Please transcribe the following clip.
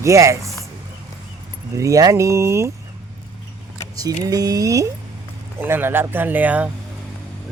S, biryani chilli என்ன நல்லா இருக்கா இல்லையா?